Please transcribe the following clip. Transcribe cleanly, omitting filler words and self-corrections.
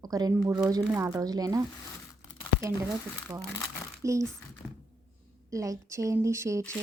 ఒక 2-3 రోజులు 4 రోజులైనా ఎండలో పెట్టుకోవాలి. ప్లీజ్ లైక్ చేయండి, షేర్ చేయండి.